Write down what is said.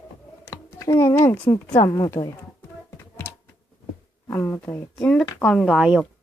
손에는 진짜 안 묻어요. 안 묻어요. 찐득거림도 아예 없고.